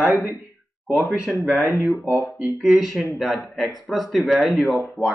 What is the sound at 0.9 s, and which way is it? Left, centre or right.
Speech, right.